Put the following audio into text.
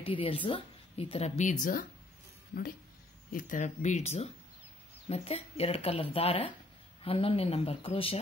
Materials ಈ ಥರ beads ನೋಡಿ, ಈ ಥರ ಬೀಡ್ಸು ಮತ್ತು 2 ಕಲರ್ ದಾರ, 11ನೇ ನಂಬರ್ ಕ್ರೋಶ.